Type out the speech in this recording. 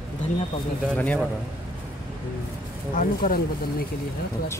धनिया पाउडर। धनिया पाउडर। आलू का रंग बदलने के लिए है थोड़ा।